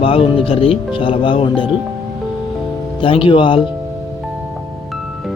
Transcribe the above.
బాగుంది కర్రీ, చాలా బాగా వండారు. Thank you all.